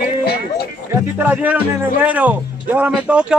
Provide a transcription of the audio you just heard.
Y a ti te la dieron en enero y ahora me toca.